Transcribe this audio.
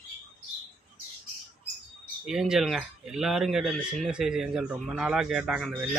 ஏஞ்சலுங்க, எல்லோரும் கேட்ட இந்த சின்ன சைஸ் ஏஞ்சல் ரொம்ப நாளாக கேட்டாங்க. அந்த வெள்ளை.